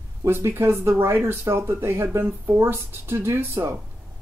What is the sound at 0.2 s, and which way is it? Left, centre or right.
Speech, right.